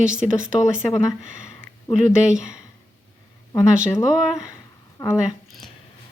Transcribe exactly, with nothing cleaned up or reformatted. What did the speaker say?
Книжці досталася вона у людей. Вона жила, але.